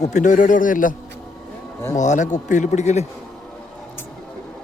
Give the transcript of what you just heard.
കുപ്പിന്റെ പരിപാടി തുടങ്ങിയില്ല. മാല കുപ്പിയിൽ പിടിക്കല്.